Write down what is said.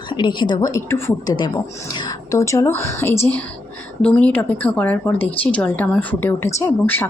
রেখে দেবো, একটু ফুটতে দেবো। তো চলো, এই যে 2 মিনিট অপেক্ষা করার পর দেখছি জলটা আমার ফুটে উঠেছে এবং শাক।